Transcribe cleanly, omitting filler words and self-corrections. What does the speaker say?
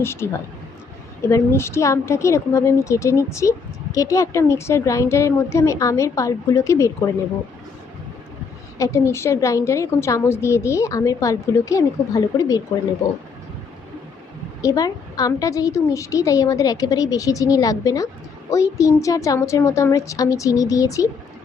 মিষ্টি হয়। এবার মিষ্টি আমটাকে এরকমভাবে আমি কেটে নিচ্ছি। কেটে একটা মিক্সার গ্রাইন্ডারের মধ্যে আমি আমের পাল্পগুলোকে বের করে নেব। একটা মিক্সার গ্রাইন্ডারে এরকম চামচ দিয়ে দিয়ে আমের পাল্পগুলোকে আমি খুব ভালো করে বের করে নেব। এবার আমটা যেহেতু মিষ্টি, তাই আমাদের একেবারেই বেশি চিনি লাগবে না। ওই 3-4 চামচের মতো আমি চিনি দিয়েছি।